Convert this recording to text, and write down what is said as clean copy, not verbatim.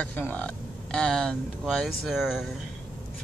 Parking lot. And why is there